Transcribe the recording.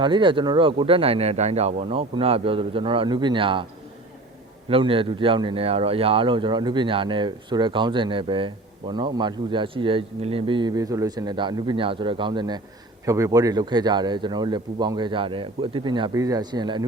ဒါလေးတွေကကျွန်တော်တို့ကကိုတက်နိုင်တဲ့အတိုင်းတာပေါ့နော်။ခုနကပြောသလိုကျွန်တော်တို့အမှုပညာလုပ်နေတဲ့သူတယောက်အနေနဲ့ကတော့အရာအလုံးကျွန်တော်အမှုပညာနဲ့ဆိုတဲ့ခေါင်းစဉ်နဲ့ပဲပေါ့နော်။ဥပမာလှူစရာရှိတယ်ငလင်ပေးရေးပေးဆိုလို့ရှိရင်လည်းဒါအမှုပညာဆိုတဲ့ခေါင်းစဉ်နဲ့ဖျော်ဖြေပွဲတွေလုပ်ခဲ့ကြတယ်။ကျွန်တော်တို့လည်းပူးပေါင်းခဲ့ကြတယ်။အခုအသိပညာပေးစရာရှိရင်လည်းအနု